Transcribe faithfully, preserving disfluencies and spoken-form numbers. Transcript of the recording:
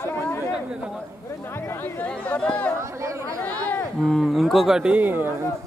ఇంకొకటి.